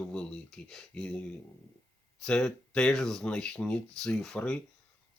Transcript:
Великий. І це теж значні цифри.